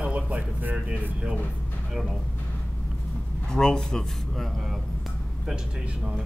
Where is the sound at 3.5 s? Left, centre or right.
Centre.